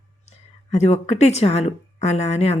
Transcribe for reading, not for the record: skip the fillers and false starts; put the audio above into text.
అది ఒక్కటి చాలు. అలా అని.